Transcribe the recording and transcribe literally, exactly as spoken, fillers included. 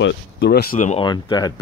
But the rest of them aren't that